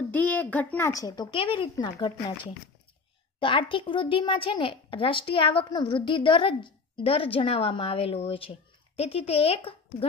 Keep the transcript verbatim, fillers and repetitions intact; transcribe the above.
વૃદ્ધિ એ ઘટના છે. તો કેવી રીતના ઘટના છે? તો આર્થિક વૃદ્ધિમાં છે ને રાષ્ટ્રીય આવકનો વૃદ્ધિ દર જ દર જણાવવામાં આવેલો હોય છે, તેથી તે એક.